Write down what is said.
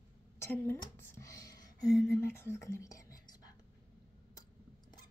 10 minutes, and then the max is going to be 10 minutes, but.